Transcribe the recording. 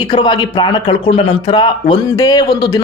ಭೀಕರವಾಗಿ ಪ್ರಾಣ ಕಳ್ಕೊಂಡ ನಂತರ ಒಂದೇ ಒಂದು ದಿನ.